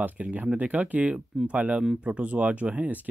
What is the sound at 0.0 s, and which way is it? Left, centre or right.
Speech, right.